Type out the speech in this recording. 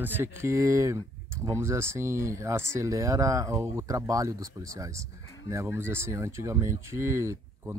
Que, vamos dizer assim, acelera o trabalho dos policiais, né? Vamos dizer assim, antigamente, quando